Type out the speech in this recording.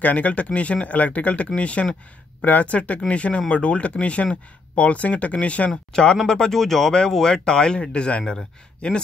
Mechanical technician, electrical technician, press technician, module technician, polishing technician. 4 number पर जो job है वो है टाइल डिज़ाइनर। इन।